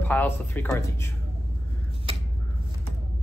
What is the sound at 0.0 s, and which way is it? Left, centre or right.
Speech, centre.